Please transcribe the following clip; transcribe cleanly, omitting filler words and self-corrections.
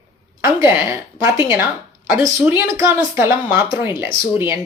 அங்க பாத்தீங்கன்னா அது சூரியனுக்கான ஸ்தலம் மாத்திரம் இல்லை. சூரியன்,